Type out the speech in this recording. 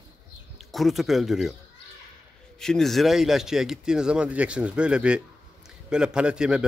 Kurutup öldürüyor. Şimdi zirai ilaççıya gittiğiniz zaman diyeceksiniz böyle palet yeme.